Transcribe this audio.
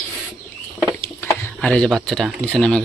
আর এই যে বাচ্চাটা নিচে নেমে।